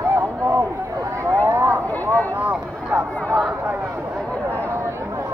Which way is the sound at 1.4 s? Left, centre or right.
Right.